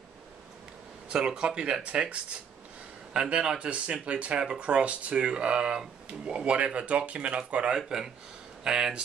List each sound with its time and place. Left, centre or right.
1.0 s speech: centre
7.7 s speech: centre